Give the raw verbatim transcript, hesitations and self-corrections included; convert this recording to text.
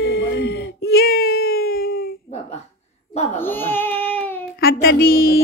ইয়ে বাবা বাবা বাবা। হাততালি।